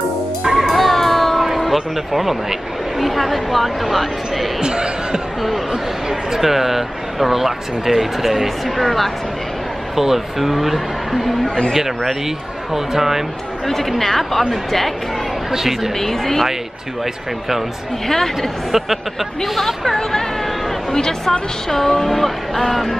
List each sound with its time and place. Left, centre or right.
0.6 s a sound: centre
1.6 s speech: centre
4.6 s speech: right
5.7 s speech: centre
9.9 s speech: centre
11.4 s a man's voice: left
12.7 s speech: centre
13.7 s speech: centre
15.5 s speech: centre
16.0 s speech: centre
18.0 s speech: centre
18.7 s speech: centre